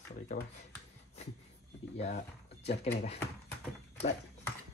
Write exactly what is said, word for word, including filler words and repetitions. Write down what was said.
Sorry các bác, bị uh, trượt cái này ra. Đấy.